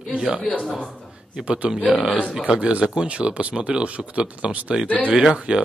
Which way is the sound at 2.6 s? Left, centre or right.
Right.